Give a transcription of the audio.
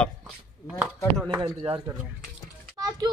मैं कट होने का इंतजार कर रहा हूँ।